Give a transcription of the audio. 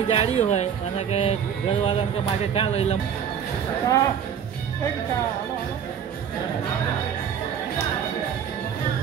જાડી હોય અને કે ઘરવાળાને કે માટે ચાલો.